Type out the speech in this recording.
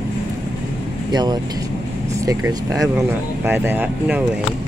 Yellow stickers, but I will not buy that. No way.